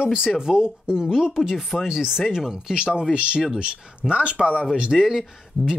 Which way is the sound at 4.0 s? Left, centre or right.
Right.